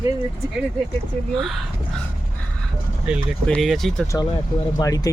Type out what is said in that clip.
Rail gate পেরিয়ে গেছি, তো চলো একেবারে বাড়িতে।